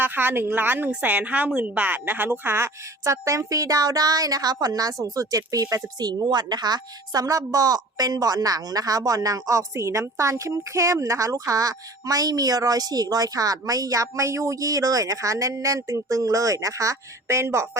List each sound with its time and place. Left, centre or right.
0.0 s speech: right
5.7 s a woman's voice: right